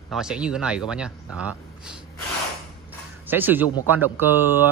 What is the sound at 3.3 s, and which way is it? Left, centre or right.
Speech, centre.